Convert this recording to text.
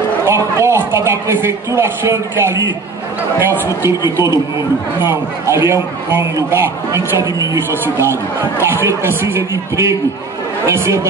A porta da prefeitura achando que ali é o futuro de todo mundo. Não, ali é um lugar onde se administra a cidade. Caxias precisa de emprego, precisa.